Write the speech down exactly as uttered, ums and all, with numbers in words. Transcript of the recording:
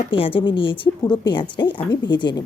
পেঁয়াজ আমি নিয়েছি, পুরো পেঁয়াজটাই আমি ভেজে নেব।